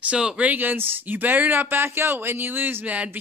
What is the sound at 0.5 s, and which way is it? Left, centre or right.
Speech, right.